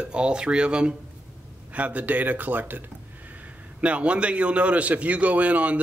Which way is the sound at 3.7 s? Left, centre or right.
Right.